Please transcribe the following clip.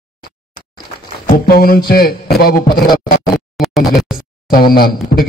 కుప్పం నుంచే బాబు చేస్తా ఉన్నాను. ఇప్పటికే.